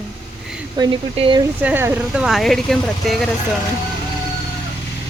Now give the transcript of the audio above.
പൊന്നിക്കുട്ടിയെ വിളിച്ച അവരുടെ അടുത്ത് വായടിക്കാൻ പ്രത്യേക രസമാണ്.